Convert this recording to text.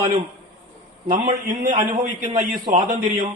നമ്മൾ ഇന്ന് അനുഭവിക്കുന്ന ഈ സ്വാതന്ത്ര്യം.